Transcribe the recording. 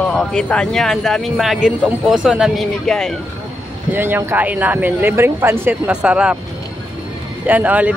Oh, kita niyo, ang daming mga gintong puso namimigay. Yun yung kain namin. Libreng pansit, masarap. Yan, oh,